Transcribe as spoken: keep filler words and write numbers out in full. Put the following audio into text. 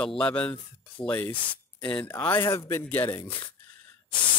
eleventh place, and I have been getting